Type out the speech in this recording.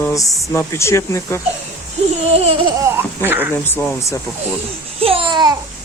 На підшипниках. Ну, одним словом, все по ходу.